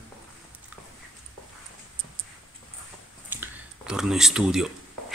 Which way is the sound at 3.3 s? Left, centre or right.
Centre.